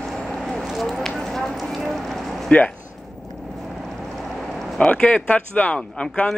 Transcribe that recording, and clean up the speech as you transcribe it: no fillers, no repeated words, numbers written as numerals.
Yes. Okay, touchdown. I'm counting.